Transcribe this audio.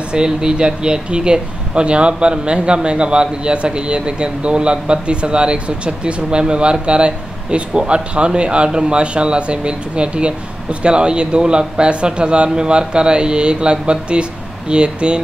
Cell दी जाती है, ठीक है। और यहाँ पर महंगा महंगा वर्क, जैसा कि ये देखें 2,32,136 रुपये में वर्क कर रहा है, इसको 98 आर्डर माशाल्लाह से मिल चुके हैं, ठीक है। उसके अलावा ये 2,65,000 में वर्क कर रहा है, ये 1,32,000, ये 3।